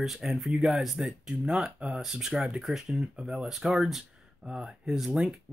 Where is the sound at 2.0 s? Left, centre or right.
Centre.